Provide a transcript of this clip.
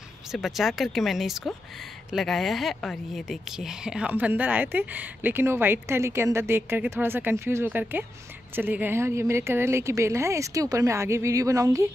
से बचा करके मैंने इसको लगाया है। और ये देखिए हम अंदर आए थे, लेकिन वो वाइट थैली के अंदर देख करके थोड़ा सा कंफ्यूज होकर के चले गए हैं। और ये मेरे करेले की बेल है, इसके ऊपर मैं आगे वीडियो बनाऊंगी।